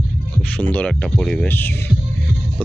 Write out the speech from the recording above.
খুব সুন্দর একটা পরিবেশ।